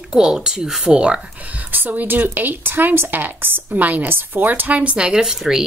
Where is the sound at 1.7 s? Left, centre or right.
Right.